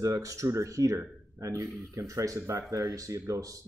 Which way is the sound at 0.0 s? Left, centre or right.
Right.